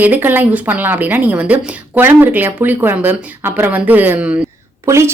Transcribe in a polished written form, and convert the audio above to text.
எதுக்கெல்லாம் யூஸ் பண்ணலாம் அப்படின்னா, நீங்கள் வந்து குழம்பு இருக்கு இல்லையா, புளி குழம்பு, அப்புறம் வந்து புளி.